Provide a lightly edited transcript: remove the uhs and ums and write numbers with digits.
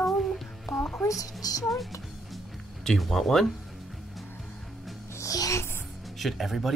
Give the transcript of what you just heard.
Own Barkers shirt? Do you want one? Yes. Should everybody